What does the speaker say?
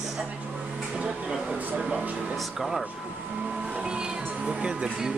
Scarf. Look at the beautiful.